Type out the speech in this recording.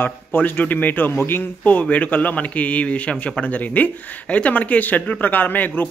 Police duty meet ముగింపు వేడుకల్లో మనకి ఈ విషయం చెప్పడం జరిగింది. అయితే మనకి షెడ్యూల్ ప్రకారమే గ్రూప్